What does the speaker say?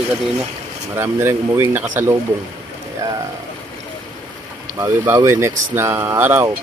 Kanina, marami na rin umuwing nakasalubong. Kaya bawi-bawi next na araw.